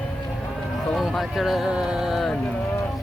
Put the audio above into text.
ทรงพระเจริญ